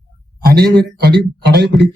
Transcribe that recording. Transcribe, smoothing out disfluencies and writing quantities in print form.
அனைவரும் கடைபிடிக்க.